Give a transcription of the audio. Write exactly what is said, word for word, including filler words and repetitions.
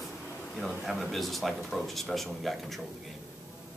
You know, having a business-like approach, especially when we got control of the game.